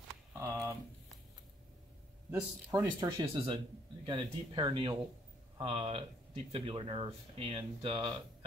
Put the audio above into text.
This peroneus tertius is again a deep peroneal, deep fibular nerve, and